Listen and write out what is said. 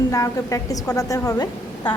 না, ওকে প্র্যাকটিস করাতে হবে। তা।